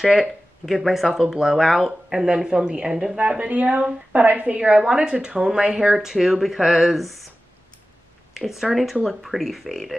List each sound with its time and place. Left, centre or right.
0.0 s speech: centre
2.2 s a woman's voice: centre; by 4.6 s right
4.6 s speech: centre
8.4 s speech: centre